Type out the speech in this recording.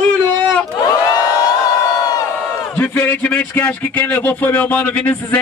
Diferentemente que acho que quem levou foi meu mano Vinícius.